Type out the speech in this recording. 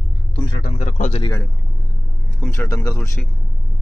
तुमच्या टर्न करा, क्रॉस झाली गाडी. तुमच्या टर्न करा थोडीशी.